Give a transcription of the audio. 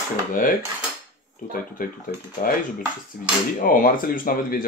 Środek. Tutaj, tutaj, tutaj, tutaj, żeby wszyscy widzieli. O, Marcel już nawet wiedział.